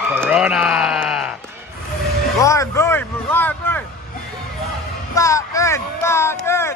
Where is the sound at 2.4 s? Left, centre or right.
Centre.